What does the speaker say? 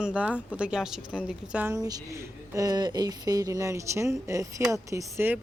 Bu da gerçekten de güzelmiş. Eyferiler için. Fiyatı ise.